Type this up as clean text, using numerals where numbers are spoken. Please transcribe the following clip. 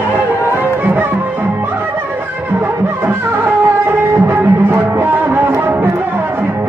மொட்டான மொட்டுல.